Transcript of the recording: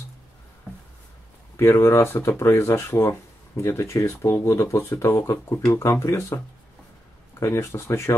Первый раз это произошло где-то через полгода после того, как купил компрессор. Конечно, сначала